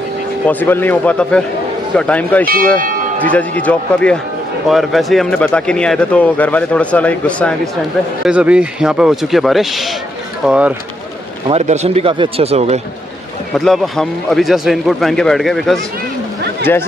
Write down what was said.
Possible नहीं हो पाता, फिर उसका टाइम का इशू है, जीजा जी की जॉब का भी है, और वैसे ही हमने बता के नहीं आए थे तो घर वाले थोड़ा सा लाइक गुस्सा है अभी इस टाइम पे। अभी यहाँ पे हो चुकी है बारिश और हमारे दर्शन भी काफ़ी अच्छे से हो गए। मतलब हम अभी जस्ट रेनकोट पहन के बैठ गए because जैसे।